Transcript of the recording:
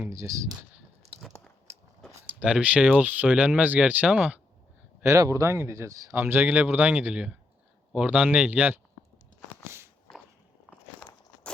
Gideceğiz. Dervişe yol söylenmez gerçi ama Hera buradan gideceğiz. Amcagile buradan gidiliyor. Oradan değil, gel.